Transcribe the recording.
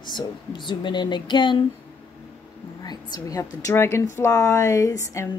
So zooming in again. All right, so we have the dragonflies, and